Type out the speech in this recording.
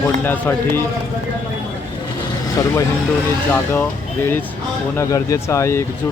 फोडण्यासाठी सर्व हिंदूंनी जागं वेळीच होणं गरजेचं आहे. एकजूट.